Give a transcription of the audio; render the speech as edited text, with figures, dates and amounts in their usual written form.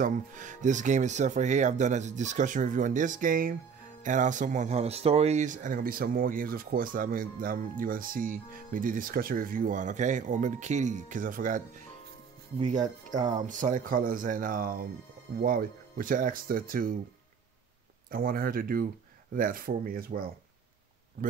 This game itself right here, I've done a discussion review on this game, and also Monster Hunter Stories, and there gonna be some more games, of course, that you're gonna see me do discussion review on, okay? Or maybe Katie, because I forgot we got Sonic Colors and Huawei, which I asked her to, I wanted her to do that for me as well. But